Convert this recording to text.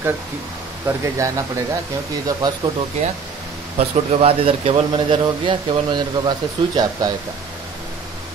करके जाना पड़ेगा, क्योंकि इधर फर्स्ट कोट हो गया, फर्स्ट कोट के बाद इधर केबल मैनेजर हो गया, केबल मैनेजर के बाद से स्विच आपका आएगा।